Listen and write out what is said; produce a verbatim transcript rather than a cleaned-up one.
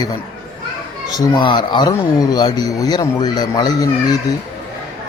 சுமார் அறுநூறு அடி உயரமுள்ள மலையின் மீது.